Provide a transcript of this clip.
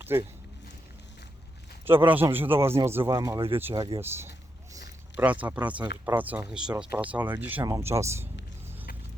Ty. Przepraszam, że się do Was nie odzywałem, ale wiecie, jak jest. Praca, praca, praca, jeszcze raz praca, ale dzisiaj mam czas.